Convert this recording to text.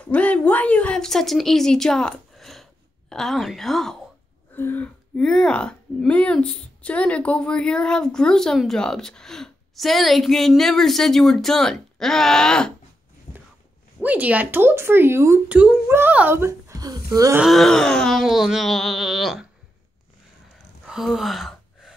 Red, why do you have such an easy job? I don't know. Yeah, me and Sonic over here have gruesome jobs. Sonic, I never said you were done. Ah! Ouija, I told for you to rub.